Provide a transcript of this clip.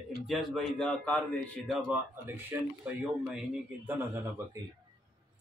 امتیاز بھائی دا کار دی چې دا به الیکشن په یو مهینه کې دنه دنه به کوي.